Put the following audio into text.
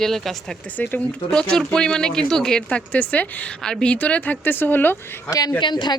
কাজ থাকতেছে, এটা প্রচুর পরিমাণে কিন্তু ঘের থাকতেছে। আর ভিতরে থাকতেছে হলো can can.